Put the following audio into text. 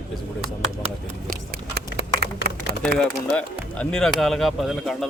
చెప్పేసి కూడా ఈ సందర్భంగా తెలియజేస్తాం. అంతేకాకుండా అన్ని రకాలుగా ప్రజలకు అండ.